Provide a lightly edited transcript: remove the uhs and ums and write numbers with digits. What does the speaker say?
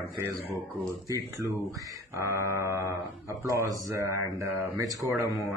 Facebook తిట్లు, applause and మెచ్చుకోవడము.